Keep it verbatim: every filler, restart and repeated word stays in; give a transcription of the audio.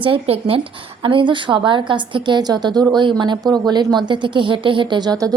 যাই প্রেগনেন্ট, আমি কিন্তু সবার কাছ থেকে যতদূর ওই মানে পুরো গলির মধ্যে থেকে হেঁটে হেঁটে যতদূর।